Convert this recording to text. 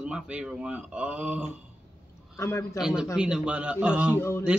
My favorite one. Oh. I might be talking about And the peanut butter. You know, she older. This.